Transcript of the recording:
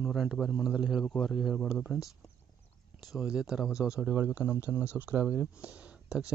108 ಬಾರಿ ಮನದಲ್ಲಿ ಹೇಳಬೇಕು, ಹೊರಗೆ ಹೇಳಬಾರ್ದು ಫ್ರೆಂಡ್ಸ್. ಸೊ ಇದೇ ಥರ ಹೊಸ ಹೊಸ ವಿಡಿಯೋಗಳು ಬೇಕಾ ನಮ್ಮ ಚಾನಲ್ನ ಸಬ್ಸ್ಕ್ರೈಬ್ ಆಗಿರಿ. ತಕ್ಷಣ.